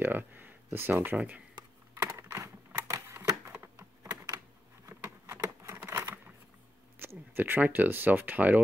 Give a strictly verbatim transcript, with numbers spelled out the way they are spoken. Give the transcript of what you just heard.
Uh, the soundtrack. The track is self-titled.